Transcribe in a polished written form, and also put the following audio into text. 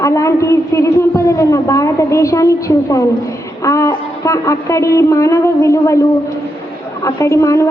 అలాంటి సిరి సంపదలున్న భారతదేశాన్ని చూశాను. అక్కడి మానవ విలువలు, అక్కడి మానవ.